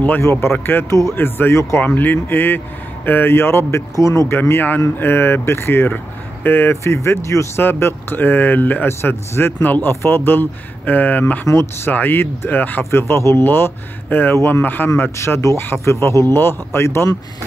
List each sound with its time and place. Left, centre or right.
0.2 s speech: left
3.9 s speech: left
4.3 s speech: left
11.4 s speech: left
13.0 s speech: left
15.1 s speech: left